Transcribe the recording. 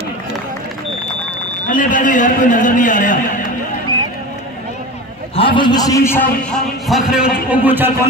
थल्ले बैठो यार, कोई नजर नहीं आ रहा। हाफिज वसीम साहब फखरे उगोचा।